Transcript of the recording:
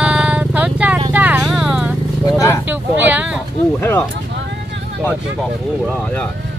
Thấu cha cha chụp liền. Ủ hết rồi. Có chỉ bỏ ủ rồi.